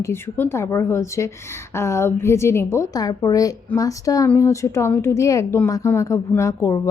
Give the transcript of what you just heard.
কিছুক্ষণ, তারপরে হচ্ছে ভেজে নিব। তারপরে মাছটা আমি হচ্ছে টমেটো দিয়ে একদম মাখা মাখা ভুনা করব।